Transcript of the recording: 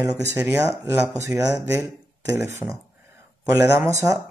Lo que sería las posibilidades del teléfono. Pues le damos a